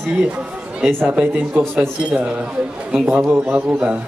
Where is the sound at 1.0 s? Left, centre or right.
Centre.